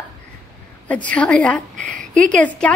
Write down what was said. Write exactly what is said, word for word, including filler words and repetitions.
अच्छा यार ये कैसे क्या।